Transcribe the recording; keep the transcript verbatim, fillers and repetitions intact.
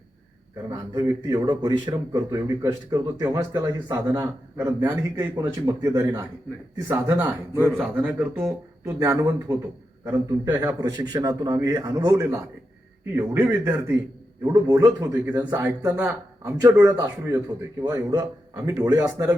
कारण अंध व्यक्ती एवढा परिश्रम करतो, एवढी कष्ट करतो, तेव्हाच त्याला ही साधना, कारण ज्ञान ही काही कोणाची मक्तेदारी नाही, नाही. ती साधना आहे. जो बरोबर. साधना करतो तो ज्ञानवंत होतो. कारण तुमच्या ह्या प्रशिक्षणातून आम्ही हे अनुभवलेलं आहे की एवढे विद्यार्थी एवढं बोलत होते की त्यांचं ऐकताना आमच्या डोळ्यात अश्रू येत होते किंवा एवढं आम्ही डोळे असणाऱ्या.